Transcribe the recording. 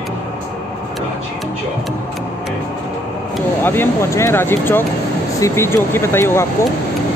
तो अभी हम पहुँचे हैं राजीव चौक सीपी, जो कि पता ही होगा आपको।